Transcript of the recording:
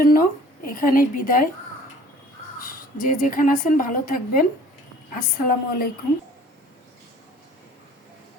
জন্য এখানেই বিদায়। যে যেখানে আছেন ভালো থাকবেন। আসসালামু আলাইকুম।